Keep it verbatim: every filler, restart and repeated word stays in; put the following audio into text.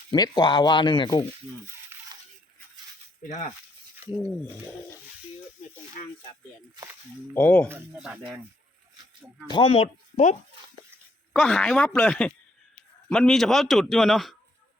เม็ดกว่าวาหนึ่งเนี่ยกุ้ง อืมไปได้ ไม่ตรงห้างกาบแดง โอ้ กาบแดง พอหมดปุ๊บ ก็หายวับเลย มันมีเฉพาะจุดด้วยเนาะ